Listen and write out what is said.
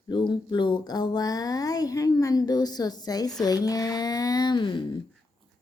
ลุงปลูกเอาไว้ให้มันดูสดใสสวยงาม